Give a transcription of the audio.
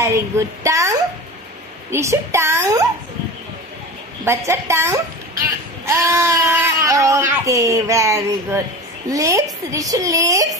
Very good. Tongue. Rishu, tongue. बच्चा tongue. Okay, very good. Lips, Rishu, lips.